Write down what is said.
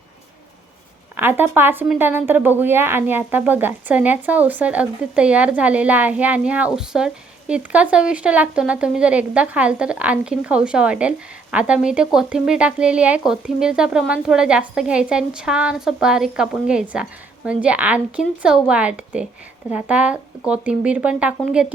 आता 5 मिनिटानंतर बघूया. आणि आता बघा, चण्याचा उसळ अगदी तयार झालेला आहे आणि हा उसळ इतका चविष्ट लागतो ना, तुम्ही जर एकदा खाल तर आणखीन खाऊशा वाटेल. आता मी इथे कोथिंबीर टाकलेली आहे. कोथिंबीरचा प्रमाण थोडा जास्त घ्यायचा आणि छान असं बारीक कापून घ्यायचा, म्हणजे आणखीन चव वाढते. तर आता कोथिंबीर पण टाकून घेतली.